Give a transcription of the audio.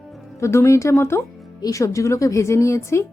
তো 2 মিনিটের মতো এই সবজিগুলোকে ভেজে নিয়েছি।